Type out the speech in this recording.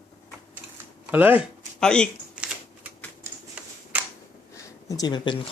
เอาเลย เอาอีก จริงๆมันเป็น